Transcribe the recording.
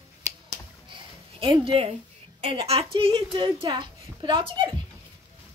And after you do that, put it all together.